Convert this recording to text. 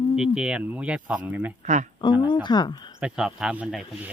ดีเจนหมูยายผ่องนี่ไหม ค่ะ อ๋อ นั่นแหละครับ ค่ะ ไปสอบถามเพิ่นได้เพิ่นสิ